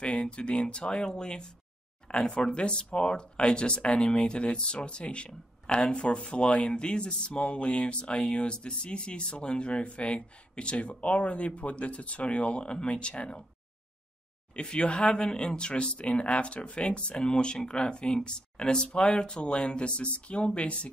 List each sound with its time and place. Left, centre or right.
0.0 s speech: left
14.5 s speech: left